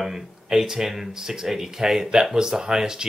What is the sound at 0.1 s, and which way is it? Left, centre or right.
Speech, centre.